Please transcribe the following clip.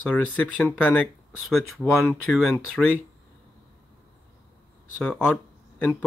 So reception panic switch 1, 2 and 3. So out input.